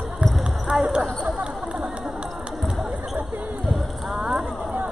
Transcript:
Ahí está.